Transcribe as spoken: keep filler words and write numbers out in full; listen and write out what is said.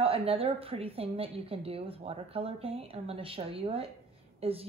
Now, another pretty thing that you can do with watercolor paint, and I'm gonna show you it, is